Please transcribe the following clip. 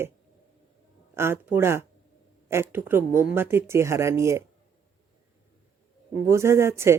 আধপোড়া এক টুকরো মোমবাতির চেহারা নিয়ে। বোঝা যাচ্ছে।